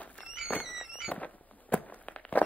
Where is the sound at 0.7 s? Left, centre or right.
Centre.